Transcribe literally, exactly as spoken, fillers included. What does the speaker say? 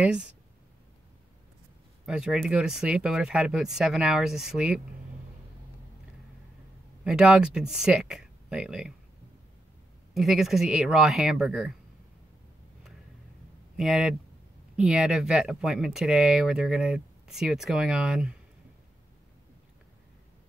I was ready to go to sleep. I would have had about seven hours of sleep. My dog's been sick lately. You think it's 'cause he ate raw hamburger. He had a, he had a vet appointment today where they're gonna see what's going on.